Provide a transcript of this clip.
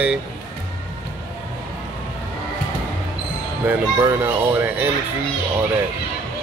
Letting them burn out all that energy, all that.